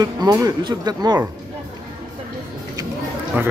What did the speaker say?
Mommy, you should get more.